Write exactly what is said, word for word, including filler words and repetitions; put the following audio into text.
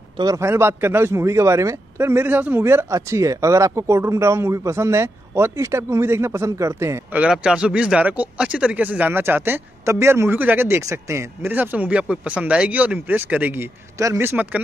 तो अगर फाइनल बात करना हो इस मूवी के बारे में तो यार मेरे हिसाब से मूवी यार अच्छी है। अगर आपको court room drama movie पसंद है और इस टाइप की मूवी देखना पसंद करते हैं, अगर आप चार सौ बीस धारा को अच्छे तरीके से जानना चाहते हैं तब भी यार मूवी को जाकर देख सकते हैं। मेरे हिसाब से मूवी आपको पसंद आएगी और इंप्रेस करेगी, तो यार मिस मत करना।